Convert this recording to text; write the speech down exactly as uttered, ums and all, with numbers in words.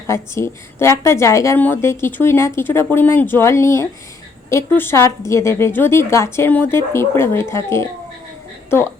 দেখাচ্ছি। তো একটা জায়গার মধ্যে কিছুই না, কিছুটা পরিমাণ জল নিয়ে একটু সার্ফ দিয়ে দেবে যদি গাছের মধ্যে পিঁপড়ে হয়ে থাকে। তো।